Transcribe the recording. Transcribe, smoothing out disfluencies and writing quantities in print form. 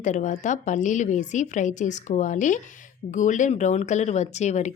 తర్వాత పల్లీలు వేసి ఫ్రై చేసుకోవాలి. Golden brown colour వచ్చే వరకు.